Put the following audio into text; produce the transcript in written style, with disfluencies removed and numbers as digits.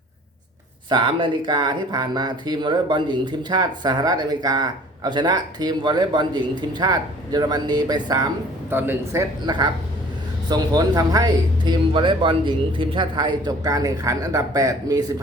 3 นาฬิกาที่ผ่านมาทีมวอลเลย์บอลหญิงทีมชาติสหรัฐอเมริกา เอาชนะทีมวอลเลย์บอลหญิงทีมชาติเยอรมนีไป 3-1 เซตนะครับ ส่งผลทำให้ทีมวอลเลย์บอลหญิงทีมชาติไทยจบการแข่งขันอันดับ 8 มี